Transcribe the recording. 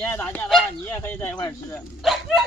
你爱打架的话，你也可以在一块吃。